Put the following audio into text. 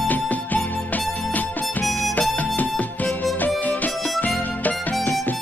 (no speech)